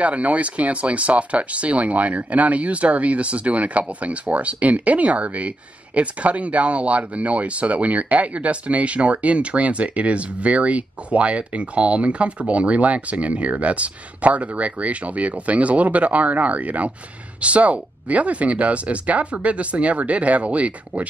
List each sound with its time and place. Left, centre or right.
0.0 s speech: right